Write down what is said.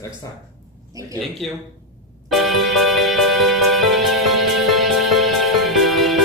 Next time. Thank you. Thank you.